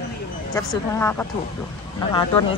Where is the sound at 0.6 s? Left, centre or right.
Centre.